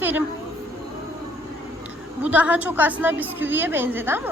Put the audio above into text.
Aferin. Bu daha çok aslında bisküviye benzedi ama.